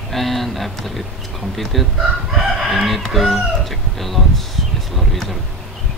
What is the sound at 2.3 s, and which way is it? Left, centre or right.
Chicken, centre.